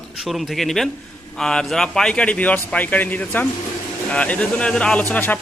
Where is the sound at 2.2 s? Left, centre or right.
Centre.